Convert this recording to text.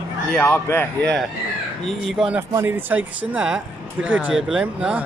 Yeah, I bet, yeah. You got enough money to take us in that? The Goodyear blimp, no?